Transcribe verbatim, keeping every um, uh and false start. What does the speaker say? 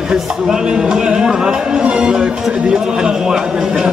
الحس والمرهف في تأدية واحد المجموعة ديال.